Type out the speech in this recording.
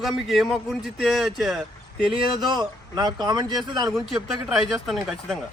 మీకు ఏ మొక్క గురించి తెలియదో నాకు కామెంట్ చేస్తే దాని గురించి చెప్తాకి ట్రై చేస్తాను నేను ఖచ్చితంగా.